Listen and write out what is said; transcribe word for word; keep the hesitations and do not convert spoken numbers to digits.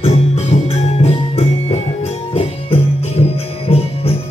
(no speech)